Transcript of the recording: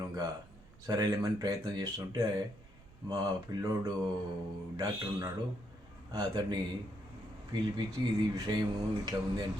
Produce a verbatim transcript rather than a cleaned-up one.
ఇంకా సరేలేమని ప్రయత్నం చేస్తుంటే మా పిల్లోడు డాక్టర్ ఉన్నాడు, అతన్ని పిలిపించి ఇది విషయము ఇట్లా ఉంది అని.